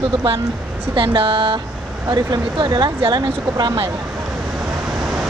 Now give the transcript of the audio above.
Tutupan si tenda Oriflame itu adalah jalan yang cukup ramai.